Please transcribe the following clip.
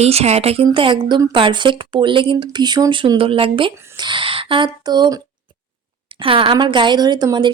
এই সায়াটা কিন্তু একদম পারফেক্ট, পরলে কিন্তু ভীষণ সুন্দর লাগবে। তো হ্যাঁ, আমার গায়ে ধরে তোমাদের।